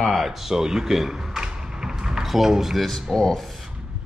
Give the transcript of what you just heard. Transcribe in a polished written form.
So you can close this off.